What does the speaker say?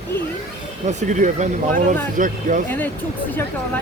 İyi. Nasıl gidiyor efendim? Havalar sıcak, yaz. Evet, çok sıcak havalar.